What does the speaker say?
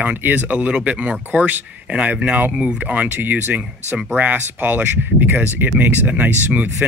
Is a little bit more coarse, and I have now moved on to using some brass polish because it makes a nice smooth finish.